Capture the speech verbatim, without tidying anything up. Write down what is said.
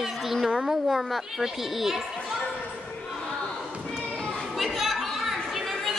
Is the normal warm-up for P E. With our arms, remember?